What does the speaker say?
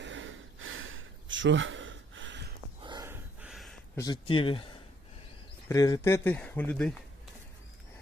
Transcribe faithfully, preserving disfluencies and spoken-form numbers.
Що життєві пріоритети у людей.